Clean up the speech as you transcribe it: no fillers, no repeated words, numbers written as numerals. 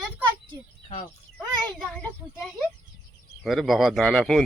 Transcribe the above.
খাচ্ছি। খাও। এই দানাটা ফুটে আছে। আরে বাবা, দানা ফোন।